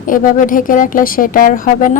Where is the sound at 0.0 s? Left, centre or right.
Left.